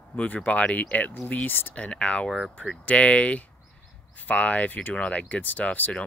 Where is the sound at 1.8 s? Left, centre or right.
Left.